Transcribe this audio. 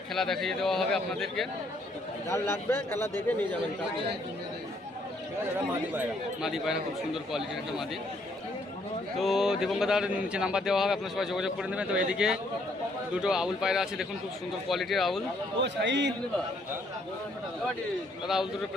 খেলা দেখিয়ে দেওয়া হবে আপনাদেরকে। যার লাগবে খেলা দেখে নিয়ে যাবেন, চাপ নেই। ঠিক আছে, এটা মাদি পায়রা। মাদি পায়রা, খুব সুন্দর কোয়ালিটির একটা মাদি। তো দেবঙ্গদার নিচে নাম্বার দেওয়া হবে, আপনার সবাই যোগাযোগ করে নেবেন। তো এদিকে দুটো আউল পায়রা আছে, দেখুন খুব সুন্দর কোয়ালিটির আউল। দাদা, আউল দুটো।